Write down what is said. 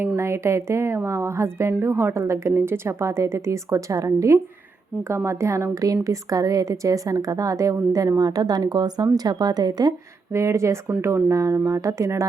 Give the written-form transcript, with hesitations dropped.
Night అయితే మా husband hotel దగ్గర నుంచి చపాతీ అయితే తీసుకొచ్చారండి. ఇంకా మధ్యాహ్నం green peas curry అయితే చేశాను కదా, అదే ఉందనమాట. దానికోసం చపాతీ అయితే వేడి చేసుకుంటూ ఉన్నాను అనమాట తినడానికి.